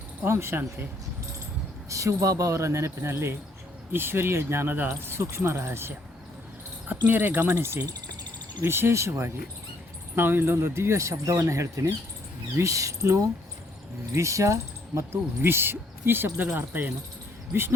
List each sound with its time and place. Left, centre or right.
0.3 s speech: right
1.9 s speech: right
6.8 s speech: right
7.5 s speech: right